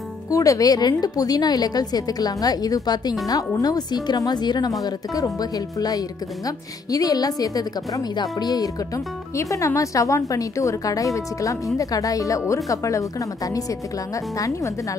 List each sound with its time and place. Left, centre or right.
0.3 s a woman's voice: left
9.3 s speech: left